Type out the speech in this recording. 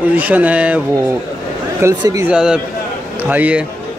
Position है वो कल से भी ज़्यादा हाई है।